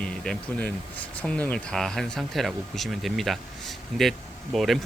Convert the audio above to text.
램프는 성능을 다 한 상태라고 보시면 됩니다. 근데 뭐 램프